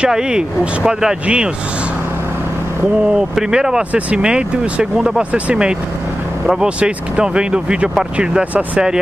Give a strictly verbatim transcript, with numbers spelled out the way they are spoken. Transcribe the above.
Aí os quadradinhos com o primeiro abastecimento e o segundo abastecimento, para vocês que estão vendo o vídeo a partir dessa série.